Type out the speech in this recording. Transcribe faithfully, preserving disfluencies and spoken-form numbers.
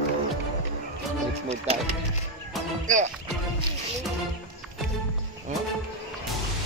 Trip mode tayo. Hmm?